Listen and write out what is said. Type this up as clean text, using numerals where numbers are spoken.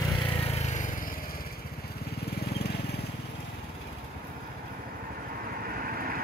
(no speech)